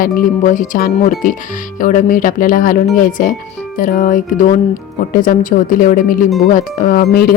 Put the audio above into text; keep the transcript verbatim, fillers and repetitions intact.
आणि लिंबू अशी छान मुरतील एवढं मीठ आपल्याला घालून घ्यायचं आहे. तर एक दोन मोठे चमचे होतील एवढे मी लिंबू घात मीठ.